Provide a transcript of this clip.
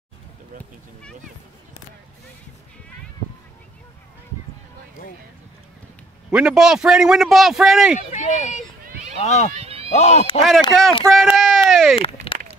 The ref needs a new whistle. Win the ball, Franny! Win the ball, Franny! Oh. Oh. Let it go, Franny!